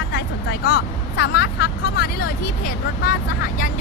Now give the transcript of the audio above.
านใดสนใจก็สามารถทักเข้ามาได้เลยที่เพจรถบ้านสหยัน